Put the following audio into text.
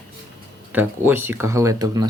Так, ось яка галета в нас.